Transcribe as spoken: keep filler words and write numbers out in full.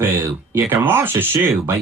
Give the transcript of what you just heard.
Poo. You can wash a shoe, but